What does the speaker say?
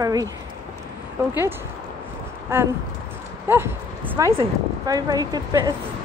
Very all good. Yeah, it's amazing. Very, very good bit of